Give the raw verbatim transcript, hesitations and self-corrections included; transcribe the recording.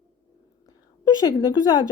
Bu şekilde güzelce.